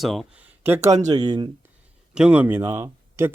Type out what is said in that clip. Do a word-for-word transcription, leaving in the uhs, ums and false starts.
객관적인 경험이나.